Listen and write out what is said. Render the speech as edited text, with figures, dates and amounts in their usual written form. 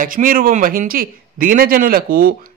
లక్ష్మీ రూపం వహించి దీనజనులకు